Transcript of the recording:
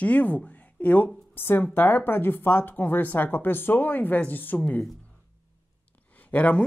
Eu sentar para de fato conversar com a pessoa ao invés de sumir. Era muito